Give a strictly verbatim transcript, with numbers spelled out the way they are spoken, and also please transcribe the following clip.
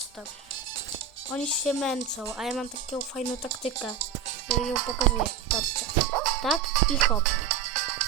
Oni się męczą, a ja mam taką fajną taktykę. Ja ją pokazuję. Patrzcie. Tak i hop.